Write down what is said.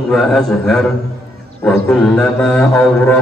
وأزهر وكلما.